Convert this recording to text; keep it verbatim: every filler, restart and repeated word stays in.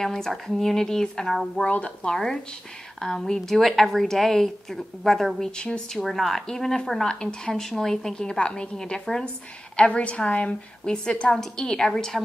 Families, our communities, and our world at large. Um, we do it every day, through, whether we choose to or not. Even if we're not intentionally thinking about making a difference, every time we sit down to eat, every time